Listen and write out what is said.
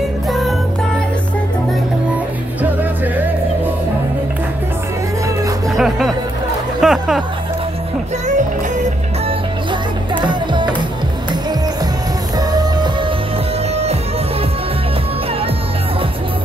자, 다 같이.